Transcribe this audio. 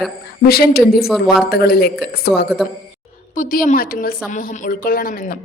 Mission 24 വാർത്തകളിലേക്ക് സ്വാഗതം. പുതിയ മാറ്റങ്ങൾ സമൂഹം ഉൾക്കൊള്ളണമെന്നും.